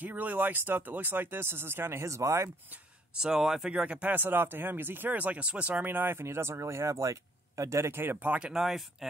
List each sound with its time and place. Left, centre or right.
0.0 s speech: right
3.2 s speech: centre